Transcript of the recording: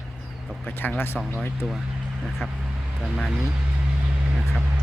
ตกกระชังละ 200 ตัวนะครับ ประมาณนี้ นะครับ